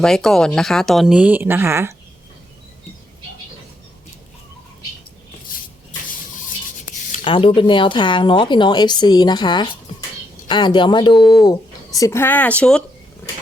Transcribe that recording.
ไว้ก่อนนะคะ ตอนนี้นะคะ ดูเป็นแนวทางเนาะพี่น้อง FC นะคะ เดี๋ยวมาดู 15 ชุด